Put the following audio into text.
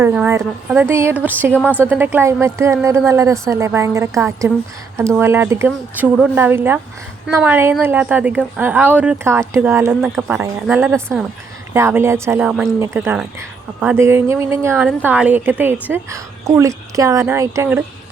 കഴുകണമായിരുന്നു. അതായത് ഈ ഒരു വൃശ്ചിക മാസത്തിന്റെ ക്ലൈമറ്റ് തന്നെ ഒരു നല്ല രസമല്ലേ. ഭയങ്കര കാറ്റും അതുപോലെ അധികം ചൂടുണ്ടാവില്ല, എന്നാൽ മഴയൊന്നും ഇല്ലാത്ത അധികം ആ ഒരു കാറ്റുകാലം എന്നൊക്കെ പറയാം. നല്ല രസമാണ് രാവിലെ വെച്ചാലും ആ മഞ്ഞൊക്കെ കാണാൻ. അപ്പോൾ അത് കഴിഞ്ഞ് പിന്നെ ഞാനും താളിയൊക്കെ തേച്ച് കുളിക്കാനായിട്ട് അങ്ങോട്ട്.